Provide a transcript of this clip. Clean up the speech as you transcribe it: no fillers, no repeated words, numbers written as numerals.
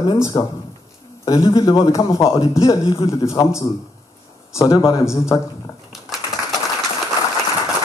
Mennesker. Og det er ligegyldigt, hvor vi kommer fra, og det bliver ligegyldigt i fremtiden. Så det er bare det, jeg vil sige. Tak.